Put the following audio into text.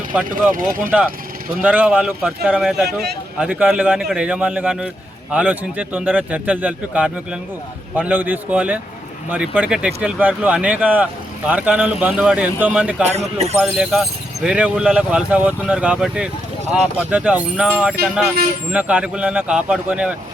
పట్టుగా పోకుండా తొందరగా వాళ్ళు పరిష్కారం అయ్యేటట్టు అధికారులు కానీ ఇక్కడ యజమానులు కానీ ఆలోచించి తొందరగా చర్చలు జరిపి కార్మికులను పనులకు తీసుకోవాలి. మరి ఇప్పటికే టెక్స్టైల్ పార్కులు అనేక కార్ఖానాలు బంద్ పడి ఎంతోమంది కార్మికులు ఉపాధి లేక వేరే ఊళ్ళకు వలస పోతున్నారు. కాబట్టి ఆ పద్ధతి ఉన్న వాటికన్నా ఉన్న కార్మికులన్నా కాపాడుకునే.